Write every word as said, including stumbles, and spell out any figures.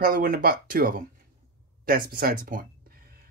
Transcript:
Probably wouldn't have bought two of them. That's besides the point.